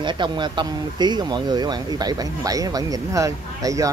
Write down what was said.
Ở trong tâm trí của mọi người các bạn, i7 707 nó vẫn nhỉnh hơn, tại do.